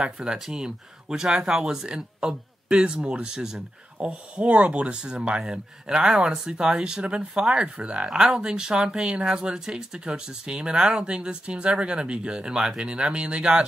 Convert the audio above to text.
For that team, which I thought was an abysmal decision. A horrible decision by him. And I honestly thought he should have been fired for that. I don't think Sean Payton has what it takes to coach this team, and I don't think this team's ever going to be good, in my opinion. I mean, they got